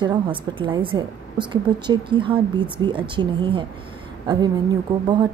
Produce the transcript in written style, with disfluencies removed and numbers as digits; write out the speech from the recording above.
Hospitalise है। उसके बच्चे की हार्ट बीट्स भी अच्छी नहीं है। अभिमन्यु को बहुत।